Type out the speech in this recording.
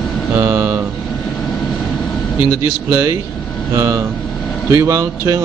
In the display, do you want to turn